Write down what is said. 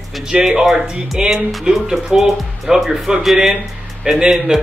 The JRDN loop to pull to help your foot get in, and then the